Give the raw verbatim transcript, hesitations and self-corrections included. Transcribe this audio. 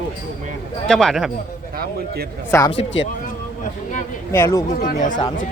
จังหวัดนะครับ สามหมื่นเจ็ด สามสิบเจ็ดแม่ลูกลูกตัวเมียสามสิบ